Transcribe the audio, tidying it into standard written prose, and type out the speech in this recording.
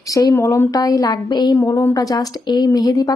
সেই মলমটাই লাগবে। এই মলমটা জাস্ট এই মেহেদি।